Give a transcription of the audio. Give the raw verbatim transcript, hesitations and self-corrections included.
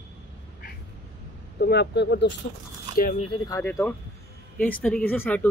तो मैं आपको एक बार दोस्तों कैमरे से दिखा देता हूँ, ये इस तरीके से सेट हो।